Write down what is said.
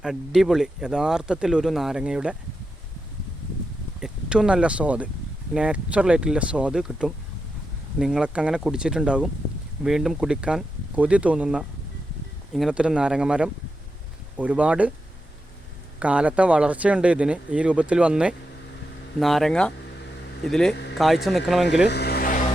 അടിപൊളി. യഥാർത്ഥത്തിൽ ഒരു നാരങ്ങയുടെ ഏറ്റവും നല്ല സ്വാദ്, നാച്ചുറലായിട്ടുള്ള സ്വാദ് കിട്ടും. നിങ്ങളൊക്കെ അങ്ങനെ കുടിച്ചിട്ടുണ്ടാകും. വീണ്ടും കുടിക്കാൻ കൊതി തോന്നുന്ന ഇങ്ങനത്തെ ഒരു നാരങ്ങ മരം. ഒരുപാട് കാലത്തെ വളർച്ചയുണ്ട് ഇതിന്. ഈ രൂപത്തിൽ വന്ന് നാരങ്ങ ഇതിൽ കായ്ച്ചു നിൽക്കണമെങ്കിൽ.